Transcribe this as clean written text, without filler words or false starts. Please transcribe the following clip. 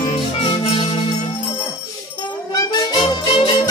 (no speech)